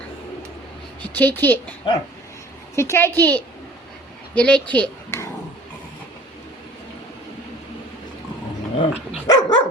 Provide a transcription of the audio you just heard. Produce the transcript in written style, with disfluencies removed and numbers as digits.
Si Chechi. Si Chechi. Dilechi.